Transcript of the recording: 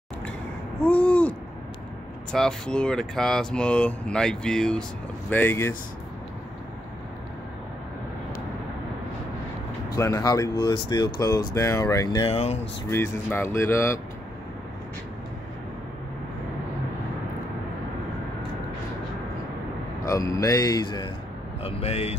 Woo! Top floor of the Cosmo, night views of Vegas. Planet Hollywood still closed down right now. It's the reason it's not lit up. Amazing, amazing.